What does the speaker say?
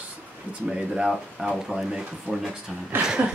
It's made that I will probably make before next time.